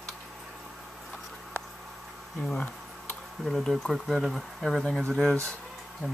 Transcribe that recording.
Anyway, we're gonna do a quick bit of everything as it is. And